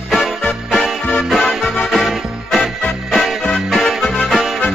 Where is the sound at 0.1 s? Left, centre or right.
Centre.